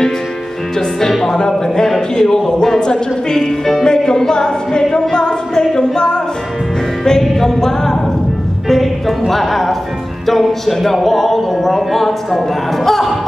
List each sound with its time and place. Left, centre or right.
1.2 s music: centre
1.8 s a man's voice: centre
2.8 s music: left
7.1 s music: centre
9.3 s a man's voice: centre